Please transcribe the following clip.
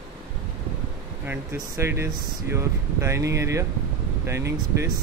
And this side is your dining area, dining space.